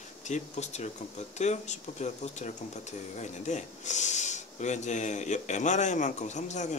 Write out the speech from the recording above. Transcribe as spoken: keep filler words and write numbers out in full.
Deep posterior compartment, superficial posterior compartment가 있는데 우리가 이제 엠알아이만큼 섬세하게.